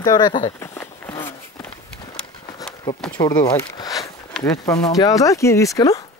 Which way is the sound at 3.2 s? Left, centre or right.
Centre.